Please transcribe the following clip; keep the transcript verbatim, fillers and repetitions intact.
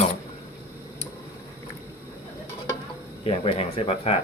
แกงไปแห้งใส่ผักคาด